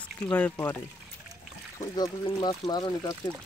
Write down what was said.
কীভাবে পড়ে? ওই যতদিন মাছ মারোনি তার।